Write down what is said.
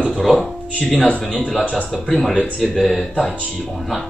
Tuturor și bine ați venit la această primă lecție de Tai Chi online.